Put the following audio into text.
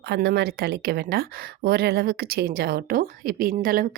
அந்த மாதிரி தாளிக்க வேண்டாம். ஓரளவுக்கு சேஞ்ச் ஆகட்டும். இப்போ இந்த அளவுக்கு.